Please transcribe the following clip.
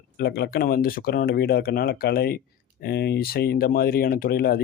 லக்கணம் வந்து சுக்கிரனோட வீடாக இருக்கிறனால கலை, இசை இந்த மாதிரியான துறையில் அதிக.